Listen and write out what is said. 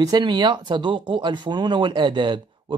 بتنمية تذوق الفنون والآداب.